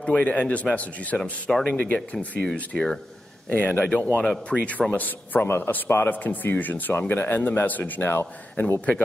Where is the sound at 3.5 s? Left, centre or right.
Left.